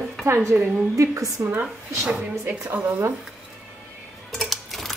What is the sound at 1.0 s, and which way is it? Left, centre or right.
Speech, right.